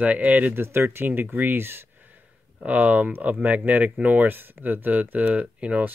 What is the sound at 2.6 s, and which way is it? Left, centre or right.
Speech, right.